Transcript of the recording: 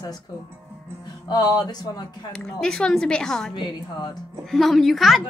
That's cool. Oh, this one I cannot. This one's a bit hard. Really hard. Mum, you can't.